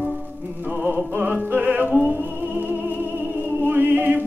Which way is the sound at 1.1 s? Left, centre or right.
Right.